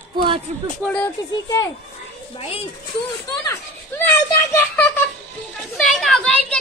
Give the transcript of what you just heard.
5 रुपए पड़े हो किसी के। भाई तू ना मैं।